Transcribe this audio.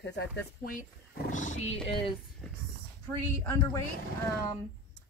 Because at this point she is pretty underweight.